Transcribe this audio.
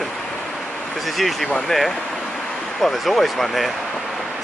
Because there's usually one there. Well, there's always one there.